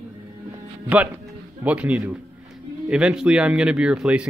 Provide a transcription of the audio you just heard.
But what can you do? Eventually I'm going to be replacing